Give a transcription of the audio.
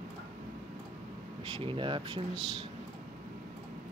Machine options.